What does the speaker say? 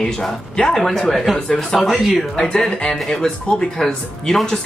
Asia. Yeah, I went to it. It was so fun. Did you? I did, and it was cool because you don't just